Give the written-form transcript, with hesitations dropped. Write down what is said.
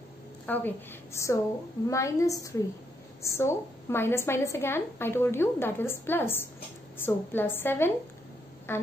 Okay, so minus 3. So minus minus again, I told you that is plus. So plus 7 and